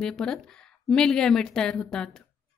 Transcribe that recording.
परत mail gamete तयार होतात.